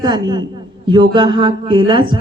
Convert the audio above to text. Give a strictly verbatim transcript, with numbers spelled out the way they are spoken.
ठिकाणी योगा हा केलाच.